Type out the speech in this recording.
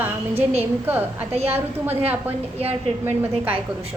म्हणजे नेमकं आता या ऋतूमध्ये आपण या ट्रीटमेंटमध्ये काय करू शकतो?